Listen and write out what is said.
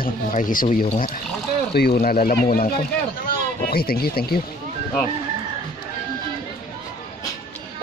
Makikisuyo nga. Tuyo na lalamunan ko. Okay, thank you, thank you. Oh.